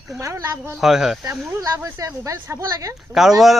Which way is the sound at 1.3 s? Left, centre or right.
Right.